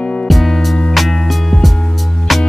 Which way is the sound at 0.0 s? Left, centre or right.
Left.